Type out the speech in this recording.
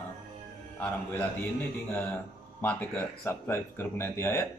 ආරම්භ වෙලා තියෙන්නේ. ඉතින් මාත් එක්ක සබ්ස්ක්‍රයිබ් කරපු නැති අය.